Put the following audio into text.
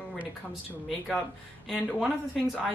When it comes to makeup. And one of the things I